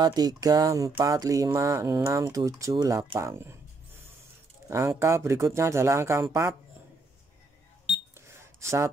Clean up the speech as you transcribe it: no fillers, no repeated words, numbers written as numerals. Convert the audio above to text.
3, 4, 5, 6, 7, 8. Angka berikutnya adalah angka 4. 1,